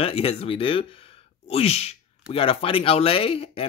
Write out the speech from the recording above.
Yes, we do. Oosh! We got a Fighting Owlay and